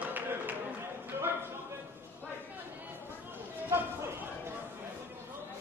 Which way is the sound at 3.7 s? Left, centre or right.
Right.